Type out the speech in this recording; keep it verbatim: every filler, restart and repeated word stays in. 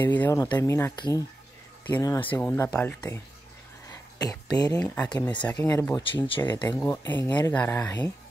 Este video no termina aquí, tiene una segunda parte. Esperen a que me saquen el bochinche que tengo en el garaje.